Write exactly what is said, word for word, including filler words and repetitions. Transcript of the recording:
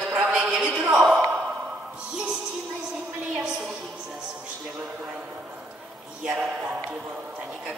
Направление ветров. Есть и на земле в сухих засушливых районах. Яротанки вот они как.